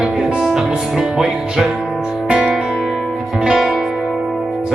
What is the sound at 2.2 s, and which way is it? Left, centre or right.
Music, centre.